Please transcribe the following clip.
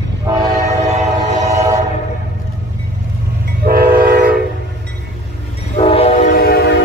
(no speech)